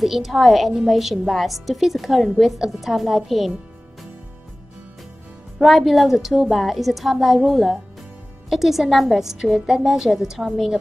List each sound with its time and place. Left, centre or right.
0.0 s a woman's voice: centre
5.6 s a woman's voice: centre